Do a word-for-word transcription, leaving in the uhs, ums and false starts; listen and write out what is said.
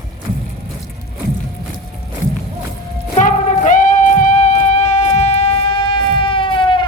Stop the.